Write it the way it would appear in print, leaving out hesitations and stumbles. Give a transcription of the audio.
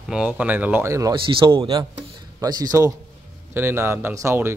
Nó con này là lõi siso nhá, lõi siso. Cho nên là đằng sau thì.